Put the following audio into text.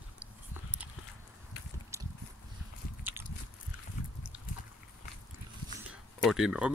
Otin.